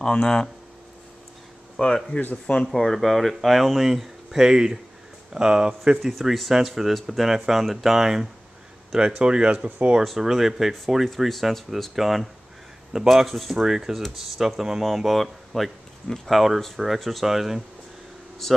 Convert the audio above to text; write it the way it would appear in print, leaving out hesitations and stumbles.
On that. But here's the fun part about it. I only paid 53 cents for this, but then I found the dime that I told you guys before, so really I paid 43 cents for this gun. The box was free because it's stuff that my mom bought, like powders for exercising.